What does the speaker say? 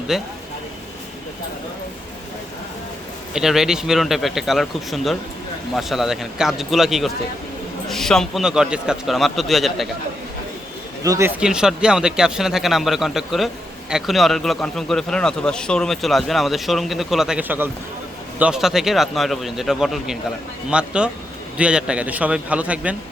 মধ্যে এটা radish maroon টাইপের একটা কালার, খুব সুন্দর মাশাআল্লাহ। দেখেন কাজগুলো কি করছে, সম্পূর্ণ গর্জিয়াস কাজ করা, মাত্র 2000 টাকা। দ্রুত স্ক্রিনশট দিয়ে আমাদের ক্যাপশনে থাকা নাম্বারে কন্ট্যাক্ট করে এখনই অর্ডারগুলো কনফার্ম করে ফেলুন, অথবা শোরুমে চলে আসবেন। আমাদের শোরুম কিন্তু খোলা থাকে সকাল 10টা থেকে রাত 9টা পর্যন্ত। এটা bottle green colour, মাত্র 2000 টাকায়। তো সবাই ভালো থাকবেন।